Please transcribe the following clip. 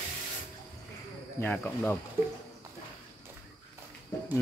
Nhà cộng đồng.